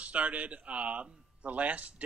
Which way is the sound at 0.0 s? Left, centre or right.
Right.